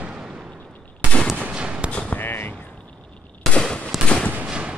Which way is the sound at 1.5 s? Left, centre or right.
Centre.